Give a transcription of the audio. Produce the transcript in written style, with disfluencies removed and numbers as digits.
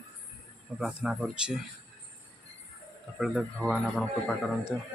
ମୁଁ ପ୍ରାର୍ଥନା କରୁଛି। କପିଳ ଦେବ ଭଗବାନ ଆପଣଙ୍କୁ କୃପା କରନ୍ତୁ।